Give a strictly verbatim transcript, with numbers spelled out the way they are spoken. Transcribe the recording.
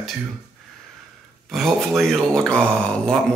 To. But hopefully it'll look a lot more.